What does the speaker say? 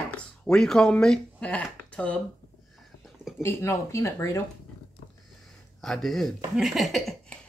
What are you calling me? Tub. Eating all the peanut burrito. I did.